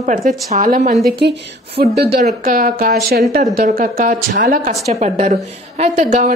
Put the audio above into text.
పడితే చాలా మందికి ఫుడ్ దొరకక, షెల్టర్ దొరకక చాలా కష్టపడ్డారు. అయితే.